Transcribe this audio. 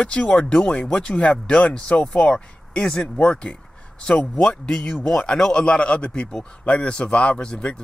What you are doing, what you have done so far isn't working. So what do you want? I know a lot of other people, like the survivors and victims.